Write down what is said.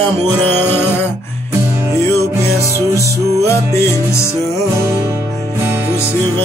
Namorar, eu peço sua permissão. Você vai.